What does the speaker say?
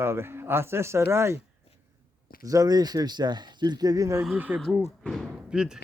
А це сарай залишився, тільки він раніше був під.